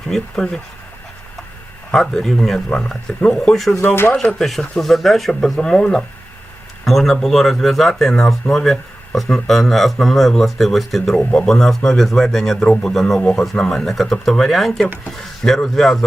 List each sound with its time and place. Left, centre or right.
0.1 s speech: centre
1.9 s speech: centre
3.5 s speech: centre
3.8 s speech: left
4.2 s speech: centre